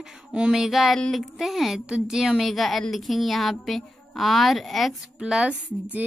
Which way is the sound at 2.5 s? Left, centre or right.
Centre.